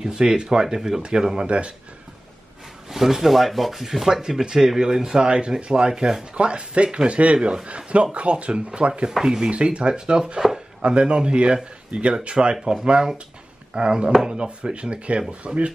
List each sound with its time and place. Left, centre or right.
0.0 s speech: centre
2.9 s rub: centre
4.2 s speech: centre
6.3 s speech: right
9.2 s speech: centre
9.5 s speech: right